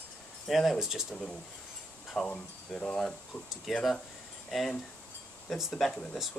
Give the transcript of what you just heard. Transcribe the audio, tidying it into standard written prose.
Now that was just a little poem that I put together, and that's the back of it. That's